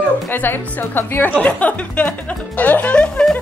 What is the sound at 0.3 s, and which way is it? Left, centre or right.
A woman's voice, left.